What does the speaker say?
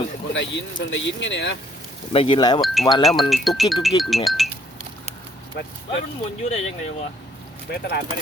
เพิ่งได้ยินเพิ่งได้ยินไงเนี่ยนะ ได้ยินหลายวันแล้วมันตุ๊กกิ๊กตุ๊กกิ๊กอยู่เนี่ย ว่ามันหมุนอยู่ได้ยังไงวะ ไปตลาดไป